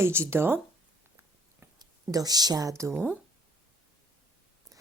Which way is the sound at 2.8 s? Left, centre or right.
Right.